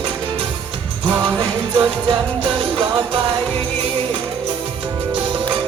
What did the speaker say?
พอให้จดจำตลอดไป